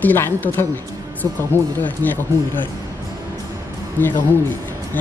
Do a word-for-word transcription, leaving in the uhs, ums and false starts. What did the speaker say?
ตีหลายมันตัวเทิงนี่ซุปเขาหู้นี่เลยแง่เขาหู้นี่เลย แง่เขาหู้นี่